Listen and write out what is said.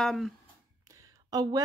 A